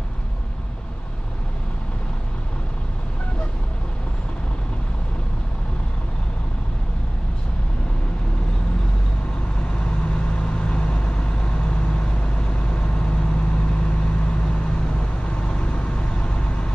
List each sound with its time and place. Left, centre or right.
9.6 s vehicle: left